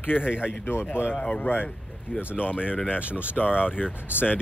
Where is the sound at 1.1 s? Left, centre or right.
Left.